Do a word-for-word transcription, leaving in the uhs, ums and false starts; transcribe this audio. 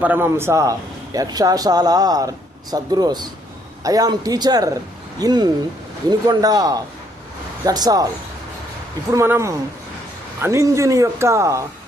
Paramahamsa Yakshasalar Sadgurus. I am teacher in Vinukonda. That's all. ఇప్పుడు మనం అనింద్యుని యొక్క.